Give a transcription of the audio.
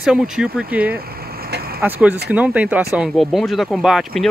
Esse é o motivo porque as coisas que não tem tração, igual bomba de combate, pneu.